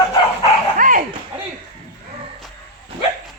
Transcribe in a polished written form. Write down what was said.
Hey!